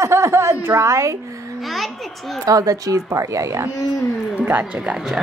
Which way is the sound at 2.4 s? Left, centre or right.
Right.